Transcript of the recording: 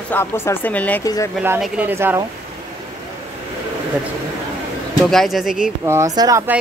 आपको सर से मिलाने के लिए ले जा रहा हूँ। तो गाइस जैसे कि सर आपका।